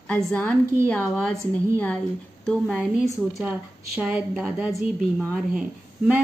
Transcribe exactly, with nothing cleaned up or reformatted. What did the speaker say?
अज़ान की आवाज़ नहीं आई तो मैंने सोचा शायद दादाजी बीमार हैं। मैं।